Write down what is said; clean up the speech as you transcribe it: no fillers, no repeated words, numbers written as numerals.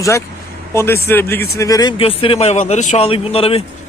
Olacak. Onu da sizlere bilgisini vereyim. Göstereyim hayvanları. Şu anlık bunlara bir